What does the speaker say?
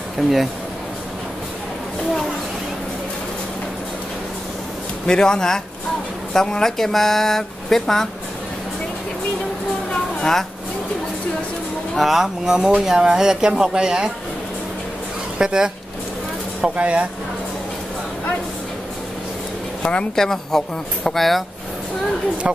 Kem gì? Mirion hả? Tao lấy kem Petman. Hả? À, mình mua nhà mà hay là kem hột này hả? Peter? Hột này hả? Thằng em kem hột hột này đó. Hột.